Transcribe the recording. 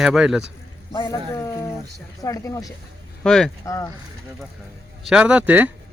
ह्या बैलाच? बैलाच 3.5 वर्ष. होय. हा. चार दाते.